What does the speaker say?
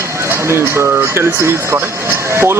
উনি টেলিসিরিজ করে। পোলো।